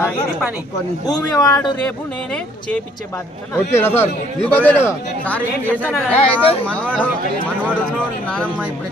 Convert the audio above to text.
ఇది పని. భూమి వాడు రేపు నేనే చేపిచ్చే బాధ్యత నాది. ఓకేనా సార్? మీ బాధే కదా. నేను చెప్తాను కదా. మనవడు నానమ్మ ఇప్పుడు.